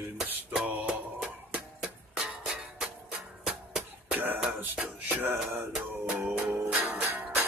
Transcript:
Star, cast a shadow.